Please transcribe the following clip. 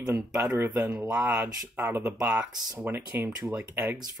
Even better than Lodge out of the box when it came to like eggs.